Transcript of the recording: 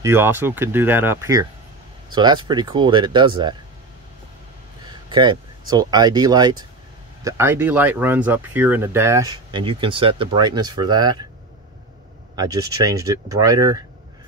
You also can do that up here. So that's pretty cool that it does that. Okay, so ID light. The ID light runs up here in the dash, and you can set the brightness for that. I just changed it brighter.